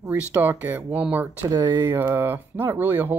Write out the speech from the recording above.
Restock at Walmart today. Not really a whole